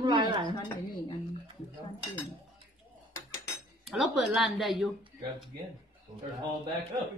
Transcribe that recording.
ลายไหล ช้อนอยู่นี่อันช้อนที่ เราเปิดร้านได้อยู่ Grabs again. Starts hauling back up.